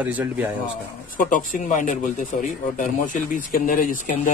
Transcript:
Result भी आया उसका। इसको टॉक्सिन बाइंडर बोलते हैं, सॉरी। और टर्मोशिल भी इसके अंदर है, जिसके अंदर।